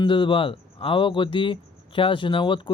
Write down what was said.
नंदुरबार, आवक होती 490.